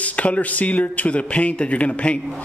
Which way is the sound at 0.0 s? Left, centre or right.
Left.